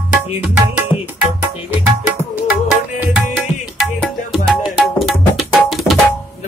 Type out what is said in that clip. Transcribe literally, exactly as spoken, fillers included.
என்னை தொட்டு விட்டு போனது எந்த மலரோ.